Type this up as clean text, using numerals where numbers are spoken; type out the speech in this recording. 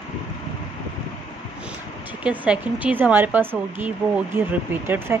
ठीक है, सेकंड चीज़ हमारे पास होगी वो होगी रिपीटेड।